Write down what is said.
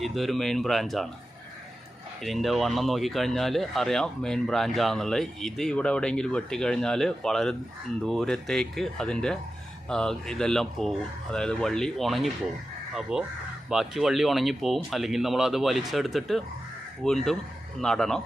ഇതൊരു മെയിൻ ബ്രാഞ്ചാണ്. ഇതിന്റെ വണ്ണം നോക്കിക്കഴിഞ്ഞാൽ അറിയാം മെയിൻ ബ്രാഞ്ചാണെന്നുള്ളത്. ഇത് ഇവിടെ എവിടെയെങ്കിലും വെട്ടിക്കഴിഞ്ഞാൽ വളരെ ദൂരത്തേക്ക് അതിന്റെ ഇതെല്ലാം പോകും, അതായത് വള്ളി ഉണങ്ങിപ്പോകും. അപ്പോൾ ബാക്കി വള്ളി ഉണങ്ങിപ്പോവും, അല്ലെങ്കിൽ നമ്മളത് വലിച്ചെടുത്തിട്ട് വീണ്ടും നടണം.